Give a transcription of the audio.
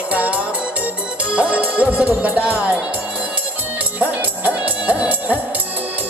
ครับ ร่วมสนุกกันได้